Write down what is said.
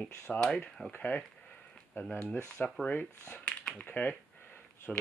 Each side, okay, and then this separates, okay, so.